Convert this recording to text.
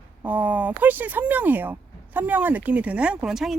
훨씬 선명해요. 선명한 느낌이 드는 그런 창인데.